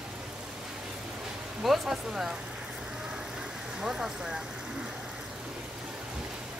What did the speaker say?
뭐 샀어요? 뭐 샀어요?